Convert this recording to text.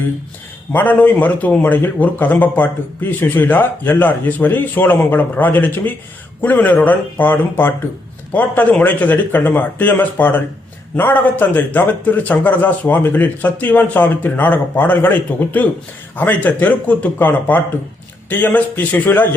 மனநோய் மருத்துவமனையில் ஒரு கதம்ப பாட்டு. P. Susheela, LR Eswari, Solamangalam Rajalakshmi குழுவினருடன் பாடும் பாட்டு. போட்டது முளைச்சதடி கண்ணம்மா TMS பாடல். நாடகத்தந்தை தவத்திரு சங்கரதாஸ் சுவாமிகளில் சத்தியவான் சாவித்திரி நாடக பாடல்களை தொகுத்து அமைத்த தெருக்கூத்துக்கான பாட்டு. TMS, P. Susheela,